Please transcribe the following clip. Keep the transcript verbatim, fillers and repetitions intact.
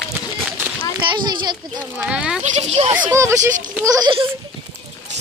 Каждый идет по домам. О, большой киоск.